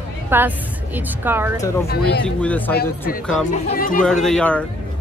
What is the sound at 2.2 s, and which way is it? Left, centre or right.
Speech, centre.